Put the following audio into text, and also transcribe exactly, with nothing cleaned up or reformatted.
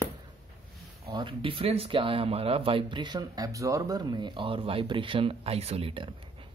और डिफरेंस क्या है हमारा वाइब्रेशन एब्जॉर्बर में और वाइब्रेशन आइसोलेटर में।